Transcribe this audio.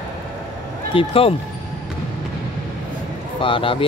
Kịp không? Pha đá biên.